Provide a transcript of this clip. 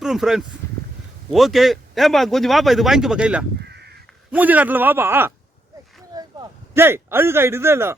Friends okay, ஏம்பா கொஞ்சம் வாப்பா, இது வாங்கிக்கப்பா கையில், மூஞ்சி காட்டில் வாப்பா. ஜெய் அழுகாயிடுது இல்லை.